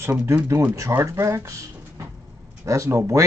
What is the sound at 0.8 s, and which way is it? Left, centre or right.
Speech, right.